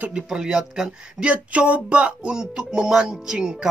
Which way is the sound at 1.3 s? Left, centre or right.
Right.